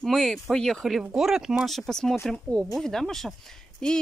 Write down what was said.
Мы поехали в город. Маша, посмотрим обувь, да, Маша? И